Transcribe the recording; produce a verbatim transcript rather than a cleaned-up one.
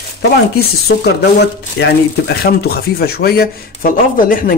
طبعا كيس السكر دوت يعني بتبقى خامته خفيفة شوية، فالأفضل إحنا.